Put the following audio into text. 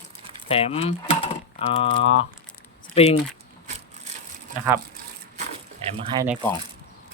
แถม สปริง นะครับ แถมมาให้ในกล่อง